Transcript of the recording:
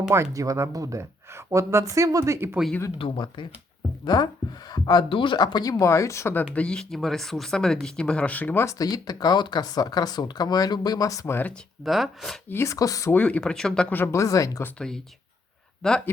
Команді вона буде. От над цим вони і поїдуть думати. Да? А понімають, що над їхніми ресурсами, над їхніми грошима стоїть така от красотка, моя любима, смерть, да? І з косою, і причому так уже близенько стоїть. Да? І